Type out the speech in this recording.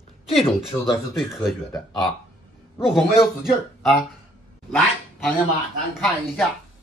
这种吃的是最科学的啊，入口没有死劲儿啊。来，朋友们，咱看一下。